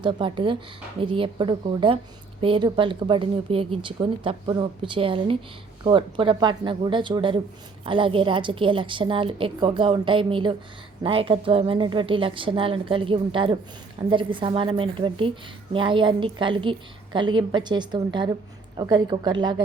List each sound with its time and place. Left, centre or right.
0.0 s speech: right